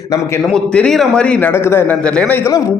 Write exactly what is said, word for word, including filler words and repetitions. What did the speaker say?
நமக்கு என்னமோ தெரிகிற மாதிரி நடக்குதா என்னன்னு தெரியல. ஏன்னா இதெல்லாம்.